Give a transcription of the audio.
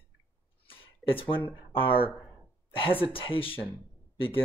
It's when our hesitation begins.